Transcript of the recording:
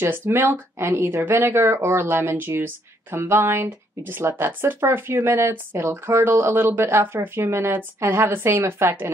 Just milk and either vinegar or lemon juice combined. You just let that sit for a few minutes. It'll curdle a little bit after a few minutes and have the same effect in